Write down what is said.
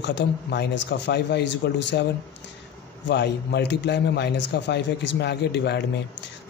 ख़त्म, माइनस का 5y is equal to 7, y multiply में माइनस का 5 है, किस में आगे डिवाइड में।